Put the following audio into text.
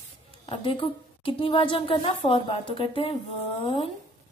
अब देखो कितनी बार जंप करना, 4 बार, तो करते हैं 1।